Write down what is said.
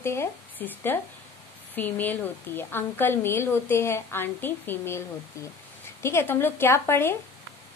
हैं, sister female होती है। अंकल मेल होते हैं, आंटी फीमेल होती है। ठीक है, तो हम लोग क्या पढ़े?